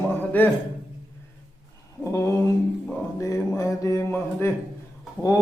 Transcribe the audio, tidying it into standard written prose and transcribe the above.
Mahadev. Om Mahadev Mahadev Mahadev.